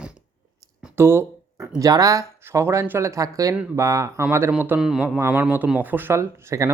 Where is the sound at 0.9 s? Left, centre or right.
Right.